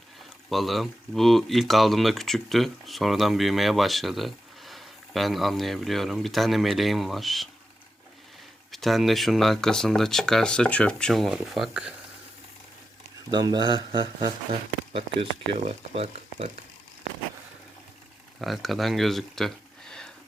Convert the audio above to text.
Balığım. Bu ilk aldığımda küçüktü. Sonradan büyümeye başladı. Ben anlayabiliyorum. Bir tane meleğim var. Bir tane de şunun arkasında çıkarsa çöpçüm var ufak. Şuradan ben ha. Bak gözüküyor, bak bak bak. Arkadan gözüktü.